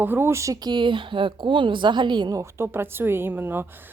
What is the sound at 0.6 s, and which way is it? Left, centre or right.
A woman's voice, right.